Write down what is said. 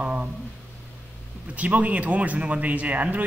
디버깅에 도움을 주는 건데, 이제 안드로이드.